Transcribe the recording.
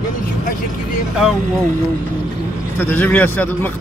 نشوف حاجة كي دايرة. او او او تتعجبني هذا المقطع.